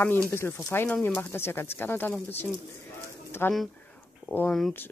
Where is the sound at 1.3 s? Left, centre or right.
Left.